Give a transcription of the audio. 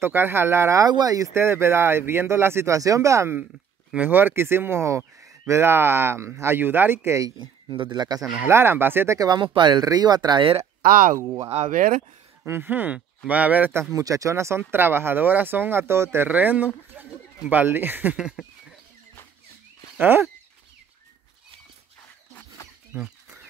Tocar jalar agua y ustedes, ¿verdad? Viendo la situación, ¿verdad? Mejor quisimos, ¿verdad? Ayudar y que los de la casa nos jalaran. Va, así es de que vamos para el río a traer agua. A ver, van a ver, estas muchachonas son trabajadoras, son a todo terreno. ¿Ah? No.